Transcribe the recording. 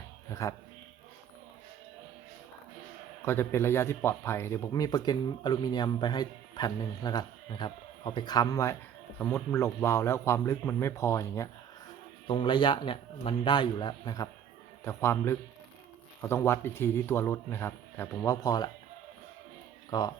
นะครับ ก็จะเป็นระยะที่ปลอดภัย เดี๋ยวผมมีประเก็นอลูมิเนียมไปให้แผ่นหนึ่งแล้วกันนะครับ เอาไปค้ำไว้ สมมติมันหลบวาล์วแล้วความลึกมันไม่พออย่างเงี้ย ตรงระยะเนี่ยมันได้อยู่แล้วนะครับ แต่ความลึก เราต้องวัดอีกทีที่ตัวรถนะครับ แต่ผมว่าพอละ ก็